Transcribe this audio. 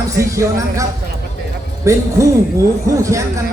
สีเขียวนั้นครับ เป็นคู่หูคู่แข่งกัน